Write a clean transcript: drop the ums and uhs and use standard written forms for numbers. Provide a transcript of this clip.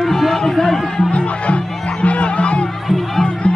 ជាប់សី។